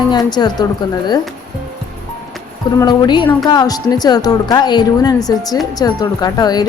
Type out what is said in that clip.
ഞാൻ ചേർത്ത് കൊടുക്കുന്നത്. കുരുമുളക് പൊടി നമുക്ക് ആവശ്യത്തിന് ചേർത്ത് കൊടുക്കാം. എരിവിനനുസരിച്ച് ചേർത്ത് കൊടുക്കാം കേട്ടോ. എരിവ്.